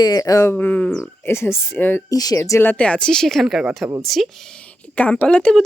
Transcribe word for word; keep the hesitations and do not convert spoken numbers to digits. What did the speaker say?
ইসে জেলাতে আছি সেখানকার কথা বলছি। কাম্পালাতে।